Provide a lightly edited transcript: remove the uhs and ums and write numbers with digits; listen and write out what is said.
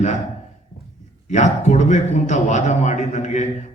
ಯಾಕೆ ಕೊಡಬೇಕು ಅಂತ ವಾದ ಮಾಡಿ ನನಗೆ.